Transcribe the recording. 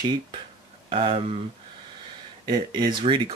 Cheap. It is really